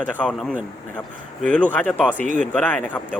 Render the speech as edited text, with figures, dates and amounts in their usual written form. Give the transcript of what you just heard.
ก็จะเข้าน้ำเงินนะครับ หรือลูกค้าจะต่อสีอื่นก็ได้นะครับเดี๋ยว